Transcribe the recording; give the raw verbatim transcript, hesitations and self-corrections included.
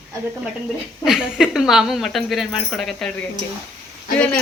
ಅದಕ್ಕೆ ಮಟನ್ ಬಿರಿಯಾನಿ. ಮಾಮ ಮಟನ್ ಬಿರಿಯಾನಿ ಮಾಡ್ಕೊಡಕತ್ತಾಳ್ರಿ ಆಕಿ.